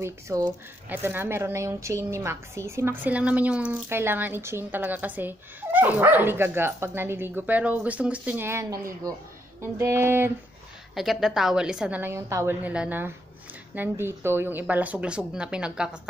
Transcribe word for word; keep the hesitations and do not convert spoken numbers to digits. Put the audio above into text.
Week. So, eto na, meron na yung chain ni Maxi. Si Maxi lang naman yung kailangan i-chain talaga kasi siya yung aligaga pag naliligo. Pero gustong-gusto niya yan, maligo. And then, I got the towel. Isa na lang yung towel nila na nandito. Yung iba lasog-lasog na pinagkakaka.